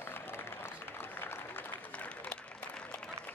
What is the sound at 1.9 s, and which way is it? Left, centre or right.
Applause, left.